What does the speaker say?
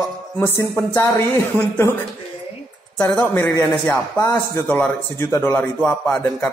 Mesin pencari untuk cari tahu Merry Riana siapa, sejuta dolar itu apa, dan.